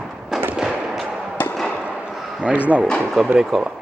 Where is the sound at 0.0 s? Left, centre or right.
Centre.